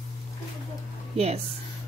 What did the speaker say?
Yes.